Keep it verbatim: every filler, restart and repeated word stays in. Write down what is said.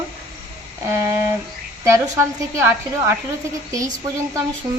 তেরো সাল থেকে আঠেরো, আঠেরো থেকে তেইশ পর্যন্ত আমি সুন্দর।